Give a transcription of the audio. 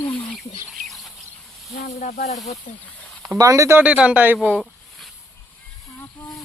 నాలుగు డబ్బాలు అడిపోతాయి. బండితోటి ఇటు అంటే అయిపోవు.